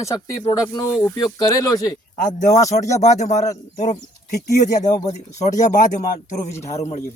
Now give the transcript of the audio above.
શક્તિ પ્રોડક્ટનો ઉપયોગ કરેલો છે. આ દવા છોટ્યા બાદ મારે થોડો ફીકી હતી. આ દવા બધી છોટ્યા બાદ મારે થોડું વિઝિટ સારું મળ્યું.